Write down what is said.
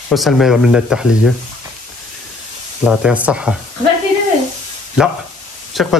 وسلمى عملنا التحلية، الله يعطيها الصحة. قبلتي دابا؟ لا.